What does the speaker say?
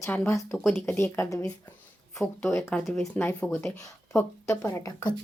छान भाजतो. कधी कधी एखाद्या वेळेस फुगतो, एखाद्या वेळेस नाही फुगत आहे. फक्त पराठा.